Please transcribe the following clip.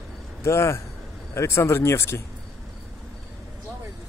Да, Александр Невский.